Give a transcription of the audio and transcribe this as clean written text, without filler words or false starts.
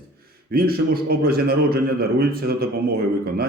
В іншому ж образі народження дарується за допомогою виконання.